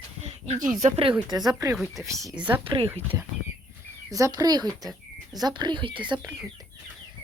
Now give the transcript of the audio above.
Ідіть, запригуйте, запригуйте всі, запригуйте. Запригуйте, запригуйте, запригуйте.